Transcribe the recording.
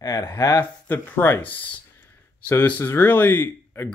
at half the price. So this is really a